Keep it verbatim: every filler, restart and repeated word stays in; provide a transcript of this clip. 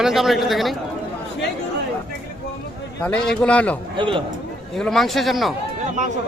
চলেন তো আমরা একটু দেখে নিই। তাহলে এগুলো হলো এগুলো এগুলো মাংসের জন্য। মাংস।